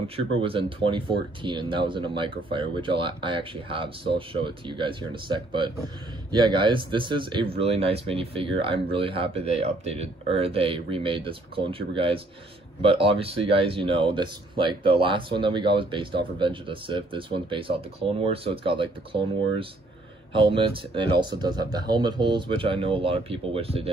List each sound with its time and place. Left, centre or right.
0.4 s speech: right
20.3 s speech: right